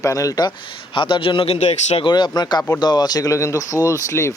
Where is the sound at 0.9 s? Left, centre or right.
Left.